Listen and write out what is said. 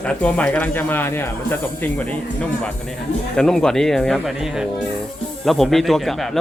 แต่ตัวใหม่กำลังจะมาเนี่ยมันจะสมจริงกว่านี้นุ่มกว่าตัวนี้ฮะ จะนุ่มกว่านี้นะครับ นุ่มกว่านี้ฮะ โอ้แล้วผมมีตัวเก่า แบบ แล้ว